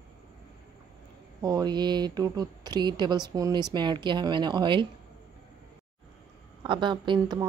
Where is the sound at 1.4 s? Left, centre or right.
Centre.